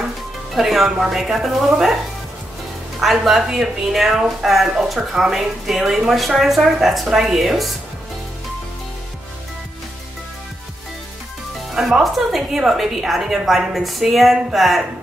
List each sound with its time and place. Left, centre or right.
0.6 s speech: centre
3.0 s speech: centre
11.7 s speech: centre